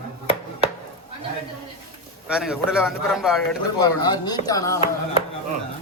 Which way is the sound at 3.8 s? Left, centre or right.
Centre.